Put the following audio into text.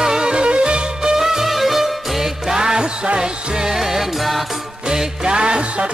Έχασα εσένα, έχασα.